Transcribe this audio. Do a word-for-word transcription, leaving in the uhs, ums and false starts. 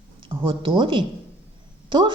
Готові? Тож